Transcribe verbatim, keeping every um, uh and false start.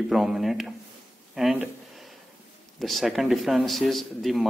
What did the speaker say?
Prominent. And the second difference is the